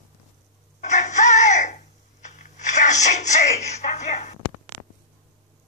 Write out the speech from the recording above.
Befehl! Wer sind Sie? Dass wir